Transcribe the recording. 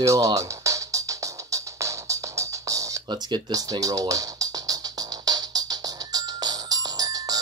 Along. Let's get this thing rolling.